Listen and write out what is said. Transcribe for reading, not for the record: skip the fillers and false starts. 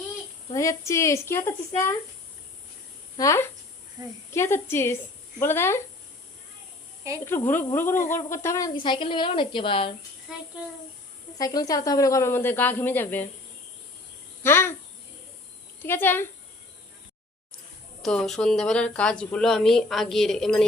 কোথায় যাচ্ছিস? কি হাতাচ্ছিস রে? হ্যাঁ, কি হাতাচ্ছিস বলে দে। একটু ঘুরো ঘুরো ঘুরো গল্প করতে হবে না কি? সাইকেল নিয়ে বেরোবে নাকি আবার? সাইকেল চালাতে হবে না, গরমের মধ্যে গা ঘেমে যাবে। হ্যাঁ ঠিক আছে। তো সন্ধ্যাবেলার কাজগুলো আমি আগিয়ে মানে।